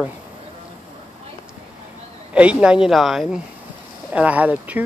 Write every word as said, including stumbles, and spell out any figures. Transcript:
eight ninety-nine, and I had a two.